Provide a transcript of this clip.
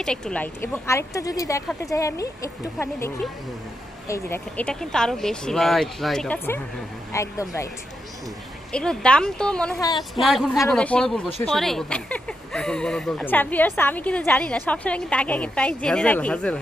এটা একটু লাইট। এবং আরেকটা যদি দেখাতে যাই আমি একটুখানি দেখি, এই যে দেখেন, এটা কিন্তু আরো বেশি লাইট, ঠিক আছে, একদম রাইট। এগুলোর দাম তো মনে হয় আজকে না, এখন বলবো না, পরে বলবো, শেষে বলবো দাম, এখন বলার দরকার। আচ্ছা ভিউয়ার্স, আমি কিন্তু জানি না, সবসময় কিন্তু আগে আগে প্রাইস জেনে রাখি।